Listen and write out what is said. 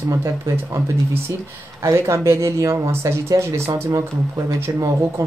Sentimental peut être un peu difficile. Avec un bélier, lion ou un sagittaire, j'ai le sentiment que vous pourrez éventuellement reconstruire.